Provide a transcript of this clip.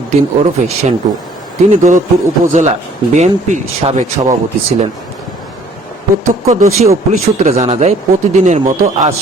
উদ্দিন ওরফে সেন্টু। তিনি দৌলতপুর উপজেলা বিএনপির সাবেক সভাপতি ছিলেন। প্রত্যক্ষদর্শী ও পুলিশ সূত্রে জানা যায়, প্রতিদিনের মতো আজ